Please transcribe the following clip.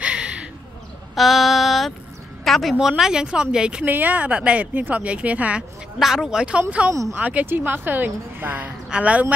អឺកាលពីមុនណាយើងធ្លាប់និយាយគ្នារ៉ាដេតយើងធ្លាប់និយាយគ្នាថាដាក់រូបឲ្យធំធំឲ្យគេជិះមកឃើញ បាទ ឥឡូវ។